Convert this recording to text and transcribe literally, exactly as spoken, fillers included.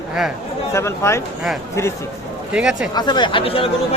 হ্যাঁ। Seven five হ্যাঁ। Three six. ঠিক আছে। আচ্ছা ভাই, হাটি সারা গরু।